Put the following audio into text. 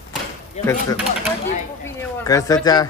Că stătea.